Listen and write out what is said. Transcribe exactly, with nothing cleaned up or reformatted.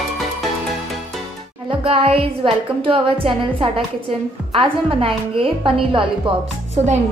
Hello guys, welcome to our channel Sada Kitchen. आज हम बनाएंगे पनीर lollipops. So the